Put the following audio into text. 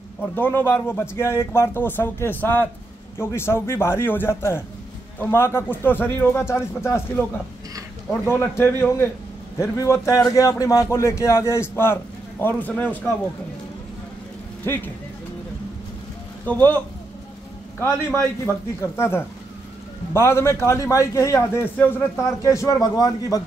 और दोनों बार वो बच गया। एक बार तो वो शव के साथ, क्योंकि शव भी भारी हो जाता है, तो माँ का कुछ तो शरीर होगा 40-50 किलो का, और दो लट्ठे भी होंगे, फिर भी वो तैर गया, अपनी माँ को लेके आ गया इस पार, और उसने उसका वो कर दिया। ठीक है, तो वो काली माई की भक्ति करता था। बाद में काली माई के ही आदेश से उसने तारकेश्वर भगवान की भक्ति।